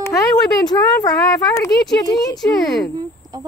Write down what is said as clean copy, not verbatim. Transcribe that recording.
Hey, we've been trying for a half hour to get your attention.